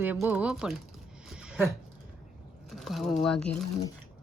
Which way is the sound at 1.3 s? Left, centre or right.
Centre.